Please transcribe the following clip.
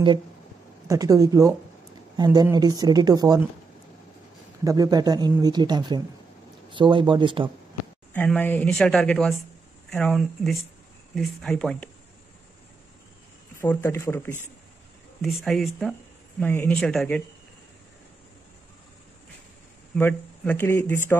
At 32-week low, and then it is ready to form W pattern in weekly time frame. So I bought this stock, and my initial target was around this high point, 434 rupees. This high is the my initial target, but luckily this stock.